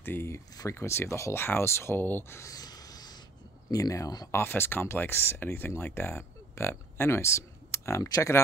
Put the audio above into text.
The frequency of the whole house, whole, you know, office complex, anything like that. But anyways, check it out.